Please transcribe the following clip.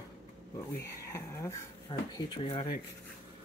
But we have our patriotic.